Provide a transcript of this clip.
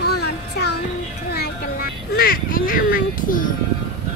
អូនអត់ចង់ខ្លាចកន្លាម៉ាក់ឯណា monkey?